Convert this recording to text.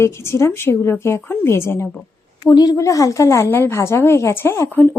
রেখেছিলাম সেগুলোকে এখন ভেজে নেব। পনিরগুলো হালকা লাল লাল ভাজা হয়ে গেছে। এখন।